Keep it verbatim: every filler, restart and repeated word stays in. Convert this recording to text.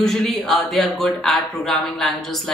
Usually uh, they are good at programming languages like